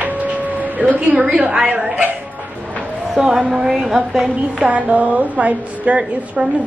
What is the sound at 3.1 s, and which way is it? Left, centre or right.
A woman's voice, centre.